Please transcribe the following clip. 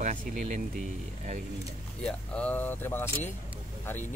Operasi lilin di hari ini. Ya, terima kasih. Hari ini.